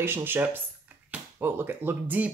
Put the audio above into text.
Relationships. Well, look deep.